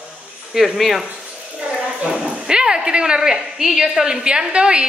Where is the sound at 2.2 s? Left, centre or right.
Centre.